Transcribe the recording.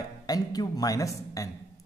n cube minus n.